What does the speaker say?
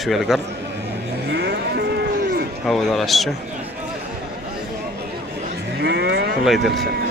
شوية القرن. ها هو راه شفتو، الله يدير الخير.